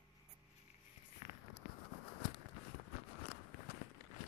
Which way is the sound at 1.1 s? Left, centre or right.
Left.